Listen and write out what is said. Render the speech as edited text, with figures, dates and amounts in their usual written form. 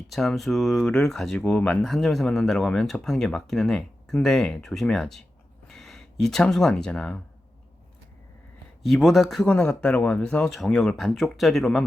이차함수를 가지고 한 점에서 만난다라고 하면 접하는 게 맞기는 해. 근데 조심해야지. 이차함수가 아니잖아. 2보다 크거나 같다라고 하면서 정의역을 반쪽짜리로만.